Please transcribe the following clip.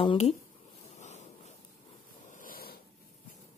आऊँगी।